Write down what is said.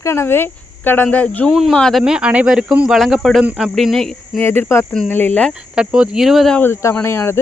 ஏற்கனவே கடந்த ஜூன் மாதமே அனைவருக்கும் வழங்கப்படும் அப்படின்னு எதிர்பார்த்த நிலையில் தற்போது 20வது தவணையானது.